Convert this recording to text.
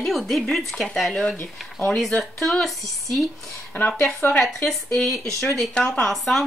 Au début du catalogue. On les a tous ici. Alors, perforatrice et jeu d'étampes ensemble.